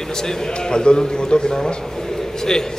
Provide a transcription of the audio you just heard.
No sé. ¿Faltó el último toque nada más? Sí.